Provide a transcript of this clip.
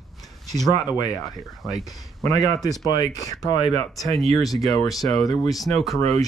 She's rotting away out here. Like, when I got this bike probably about 10 years ago or so, there was no corrosion.